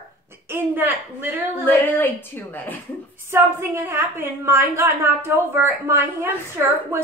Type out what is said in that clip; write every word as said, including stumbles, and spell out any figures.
In that literally, like, Literally like two minutes. Something had happened. Mine got knocked over. My hamster was